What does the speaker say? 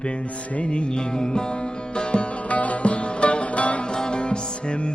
Ben seninim, sen.